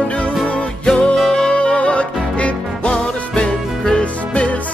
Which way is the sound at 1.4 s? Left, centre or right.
Left.